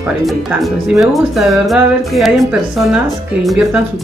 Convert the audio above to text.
Cuarenta y tantos. Y me gusta de verdad ver que hayan personas que inviertan su